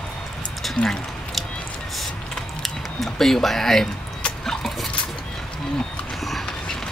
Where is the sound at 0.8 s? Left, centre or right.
Left.